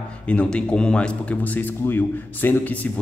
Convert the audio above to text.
E não tem como mais porque você excluiu. Sendo que se